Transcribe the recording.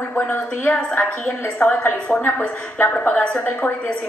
Muy buenos días. Aquí en el estado de California, pues la propagación del COVID-19.